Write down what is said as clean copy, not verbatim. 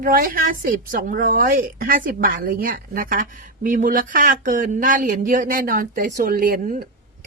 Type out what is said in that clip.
150 250 บาทอะไรเงี้ยนะคะ มีมูลค่าเกินหน้าเหรียญเยอะแน่นอน แต่ส่วนเหรียญ